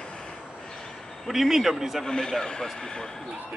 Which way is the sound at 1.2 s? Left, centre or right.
Centre.